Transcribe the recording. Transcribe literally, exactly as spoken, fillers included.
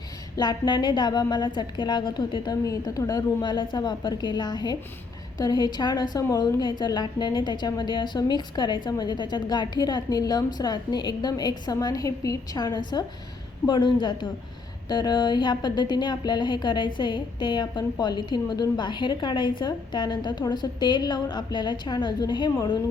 लाटण्याने दाबा, मला चटके लागत होते तर मी इथं थोडं रुमालाचा वापर केला आहे. तर हे छान असं मळून घ्यायचं, लाटण्याने त्याच्यामध्ये असं मिक्स करायचं, म्हणजे त्याच्यात गाठी राहत नाही, लम्स राहत नाही, एकदम एक समान हे पीठ छान असं बनून जातं. तर ह्या पद्धतीने आपल्याला हे करायचं आहे. ते आपण पॉलिथिनमधून बाहेर काढायचं, त्यानंतर थोडंसं तेल लावून आपल्याला छान अजून हे मळून.